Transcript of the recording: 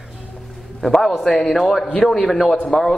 The Bible's saying, you know what? You don't even know what tomorrow's